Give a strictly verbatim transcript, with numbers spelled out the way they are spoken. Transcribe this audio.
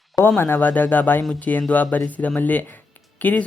ಅವಮಾನವಾದಾಗ ಬಾಯಿ ಮುಚ್ಚಿ ಎಂದು ಅಬ್ಬರಿಸಿದ ಮಲ್ಲಿ. ಕಿರಿ.